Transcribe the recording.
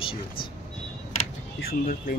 কি সুন্দর প্লেন।